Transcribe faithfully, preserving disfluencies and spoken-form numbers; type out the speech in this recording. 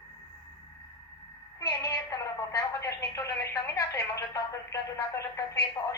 Nie, nie jestem robotem, chociaż niektórzy myślą inaczej. Może to ze względu na to, że pracuję po